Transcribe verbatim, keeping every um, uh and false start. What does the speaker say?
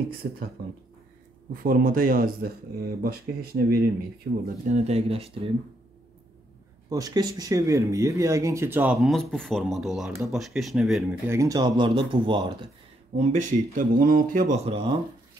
X-i tapın. Bu formada yazdıq. Başqa heç nə verilməyib ki, burada. Bir dənə dəqiqləşdirim. Başqa heç bir şey verməyib. Yəqin ki, cavabımız bu formada olardı. Başqa heç nə verməyib. Yəqin cavablarda bu vardı. on beş idi bu. on altıya baxıram.